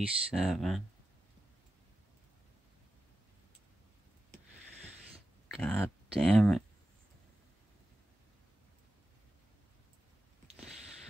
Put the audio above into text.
7. God damn it.